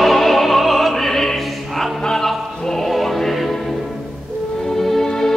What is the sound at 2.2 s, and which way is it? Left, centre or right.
Opera, centre.